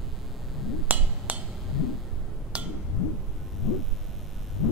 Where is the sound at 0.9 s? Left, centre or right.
Centre.